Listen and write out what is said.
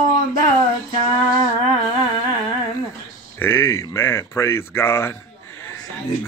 The time. Amen. Praise God.